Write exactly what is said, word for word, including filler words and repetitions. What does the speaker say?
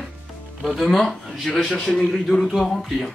Bah demain, j'irai chercher mes grilles de loto à remplir.